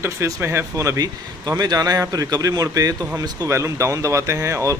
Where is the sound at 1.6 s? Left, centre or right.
Right.